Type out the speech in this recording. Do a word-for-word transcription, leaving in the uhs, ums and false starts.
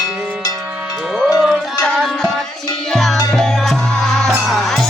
রে। ঘোমটা নাচিয়া বেড়ায়।